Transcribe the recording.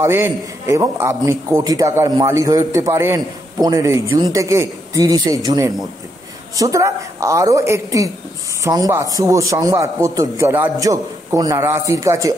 পাবেন এবং আপনি কোটি টাকার মালিক হয়ে উঠতে পারেন 15ই জুন থেকে 30শে জুনের মধ্যে। সুতরাং আরও একটি সংবাদ, শুভ সংবাদপত্র রাজযোগ কন্যা রাশির কাছে।